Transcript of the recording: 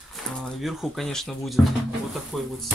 Вверху, конечно, будет вот такой вот.